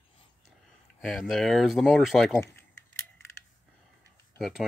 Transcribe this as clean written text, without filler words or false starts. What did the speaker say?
And there's the motorcycle. That